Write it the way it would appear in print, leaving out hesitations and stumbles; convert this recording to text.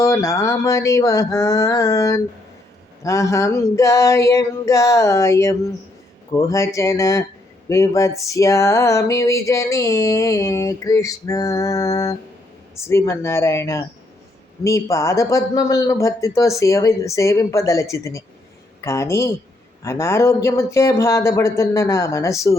నామ నివహాన్ అహం గాయం గాయం కుహచన వివత్స్యామి విజనే కృష్ణ. శ్రీమన్నారాయణ, నీ పాదపద్మములను భక్తితో సేవింపదలచితిని. కానీ అనారోగ్యముచే బాధపడుతున్న నా మనసు.